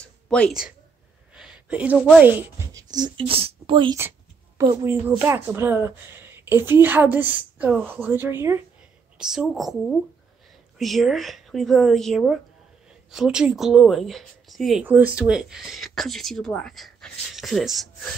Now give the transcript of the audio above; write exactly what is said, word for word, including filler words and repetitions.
White. But in the white, it's, it's white. But when you go back, I'm gonna, if you have this kind of light right here, it's so cool. Right here, when you put it on the camera, it's literally glowing. So you get close to it, because you see the black. Look at this.